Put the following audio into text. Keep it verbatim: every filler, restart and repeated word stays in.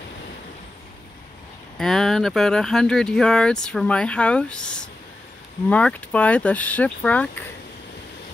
And about a hundred yards from my house, marked by the shipwreck.